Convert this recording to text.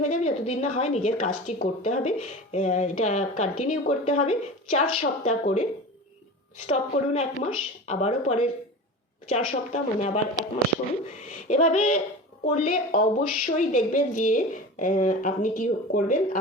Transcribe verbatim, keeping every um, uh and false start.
হয়ে যাবে। যতদিন না হয় নিজের কাজটি করতে হবে, এটা কন্টিনিউ করতে হবে। চার সপ্তাহ করে স্টপ করুন এক মাস, আবারও পরের চার সপ্তাহ মানে আবার এক মাস করুন। এভাবে করলে অবশ্যই দেখবেন যে আপনি কি করবেন।